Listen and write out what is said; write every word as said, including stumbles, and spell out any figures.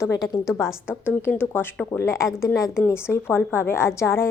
এটা কিন্তু বাস্তব। তুমি কিন্তু কষ্ট করলে একদিন না একদিন নিশ্চয়ই ফল পাবে। আর যারা।